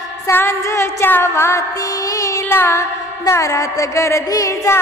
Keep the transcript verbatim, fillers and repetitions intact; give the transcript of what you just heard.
सांजच्या वातीला दारात गर्दी.